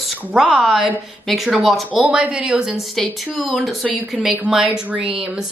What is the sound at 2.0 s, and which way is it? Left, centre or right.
Speech, right.